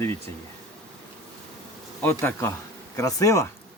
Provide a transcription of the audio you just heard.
Дивіться її. Отака. Красива.